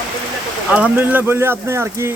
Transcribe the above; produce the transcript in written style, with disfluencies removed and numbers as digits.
আলহামদুলিল্লাহ বললে আপনি আর কি।